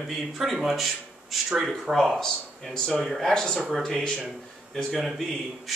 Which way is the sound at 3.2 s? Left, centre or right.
Centre.